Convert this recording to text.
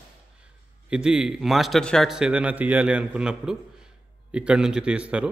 ఇది master shots ఏదైనా తీయాలి అనుకున్నప్పుడు ఇక్కడ నుంచి తీస్తారు.